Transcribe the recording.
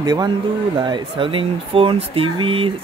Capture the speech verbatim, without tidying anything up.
They want to like selling phones, T V.